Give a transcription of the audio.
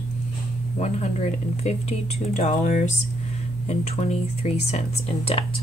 $152.23 in debt.